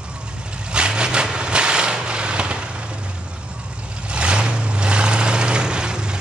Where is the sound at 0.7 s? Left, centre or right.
Right.